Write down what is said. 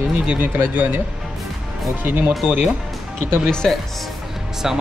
Ini dia punya kelajuan dia. Okey, ni motor dia. Kita boleh set sama.